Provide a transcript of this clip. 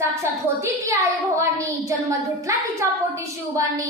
साक्षात होती ती आई भवानी, जन्म घेतला तिच्या पोटी शिवबांनी.